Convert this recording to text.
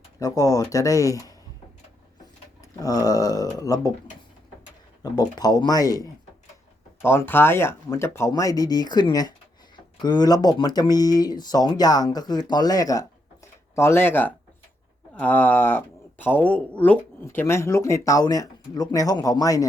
แล้วก็จะได้ ระบบเผาไหม้ ตอนท้ายอ่ะมันจะเผาไหม้ดีๆขึ้นไง คือระบบมันจะมีสองอย่างก็คือตอนแรกอ่ะ เผาลุกใช่ไหมลุกในเตาเนี่ยลุกในห้องเผาไหม้เนี่ย